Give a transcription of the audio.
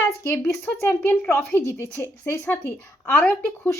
আজকে বিশ্ব champion trophy জিতেছে, সেই সাথে আরও একটি খুশি।